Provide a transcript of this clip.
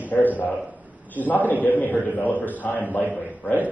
Cares about, she's not going to give me her developer's time lightly, right?